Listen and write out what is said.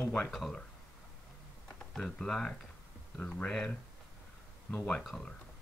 White color. There's black, there's red, no white color.